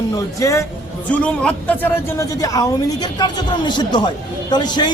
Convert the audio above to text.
যে জুলুম অত্যাচারের জন্য যদি আওয়ামী লীগের কার্যক্রম নিষিদ্ধ হয়, তাহলে সেই